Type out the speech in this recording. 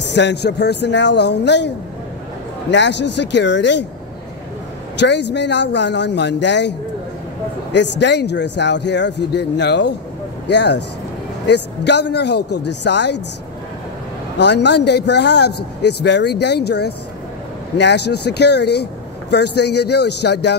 Essential personnel only. National security. Trains may not run on Monday. It's dangerous out here if you didn't know. Yes. It's Governor Hochul decides. On Monday, perhaps, it's very dangerous. National security. First thing you do is shut down.